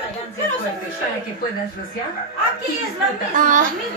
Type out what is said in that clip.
Para que puedas rociar. Aquí es la misma.